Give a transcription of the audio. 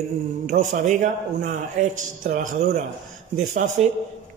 Rofa Vega, una ex trabajadora de FAFE.